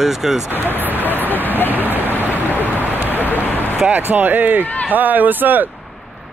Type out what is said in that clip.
Is because facts, huh? Hey, hi, what's up?